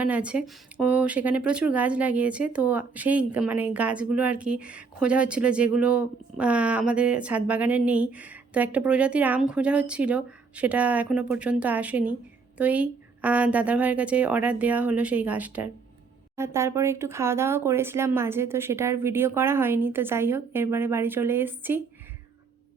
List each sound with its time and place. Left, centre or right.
0.0 s speech: centre